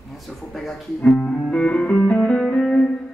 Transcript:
Né? Se eu for pegar aqui.